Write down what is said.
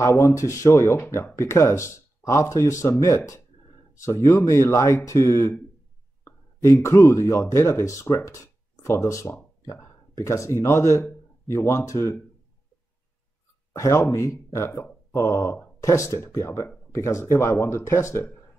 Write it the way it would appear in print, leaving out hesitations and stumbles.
I want to show you, yeah, because after you submit, so you may like to include your database script for this one. Yeah, because in order you want to help me test it, yeah, because if I want to test it,